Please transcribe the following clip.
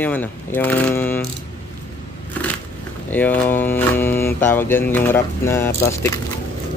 Yung ano, yung tawag dyan, yung wrap na plastic.